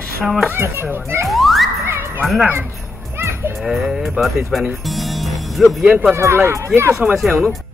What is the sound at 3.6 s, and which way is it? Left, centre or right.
Speech, centre.